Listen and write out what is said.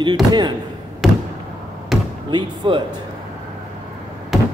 You do 10. Lead foot.